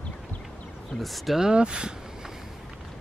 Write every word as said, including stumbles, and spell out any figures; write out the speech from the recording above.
For the stuff.